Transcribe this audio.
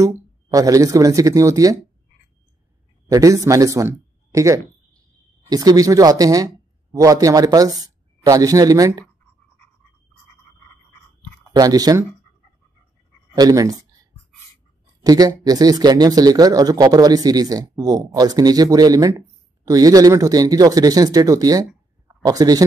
और हेलोजन्स की वैलेंसी कितनी होती है, that is -1। ठीक है, इसके बीच में जो आते हैं वो आते हैं हमारे पास ट्रांजिशन एलिमेंट्स। ठीक है, जैसे स्कैंडियम से लेकर और जो कॉपर वाली सीरीज है वो, और इसके नीचे पूरे एलिमेंट। तो ये जो एलिमेंट होते हैं इनकी जो ऑक्सीडेशन स्टेट होती है, ऑक्सीडेशन